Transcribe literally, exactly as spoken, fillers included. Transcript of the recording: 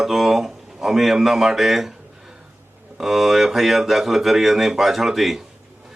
તો અમે એમના માટે એફઆઈઆર દાખલ કરી અને પાછળથી.